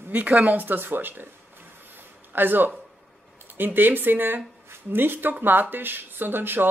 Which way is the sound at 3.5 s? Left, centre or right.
Right.